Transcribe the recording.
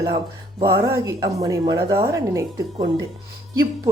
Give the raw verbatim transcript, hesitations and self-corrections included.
வாராகி அம்மனை மனதார நினைத்து கொண்டு இப்போ.